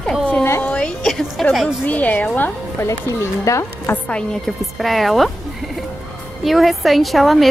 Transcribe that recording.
Cat, né? Oi. Produzi ela. Olha que linda a sainha que eu fiz pra ela. E o restante ela mesma.